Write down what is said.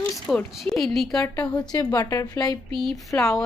Use করছি। এই লিকারটা হচ্ছে বাটারফ্লাই পি flower.